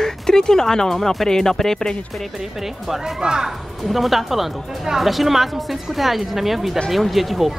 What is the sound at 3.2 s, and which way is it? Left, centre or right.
Speech, centre.